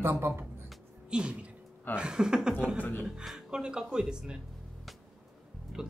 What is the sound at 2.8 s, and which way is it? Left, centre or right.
Speech, left.